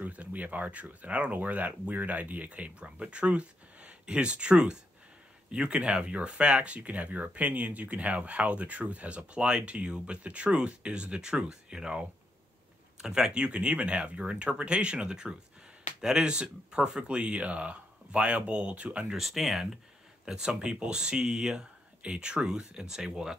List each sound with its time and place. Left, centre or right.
0.0 s speech: right
19.0 s speech: centre